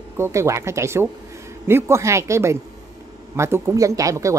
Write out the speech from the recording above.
Có cái quạt nó chạy suốt. Nếu có hai cái bình mà tôi cũng vẫn chạy một cái quạt.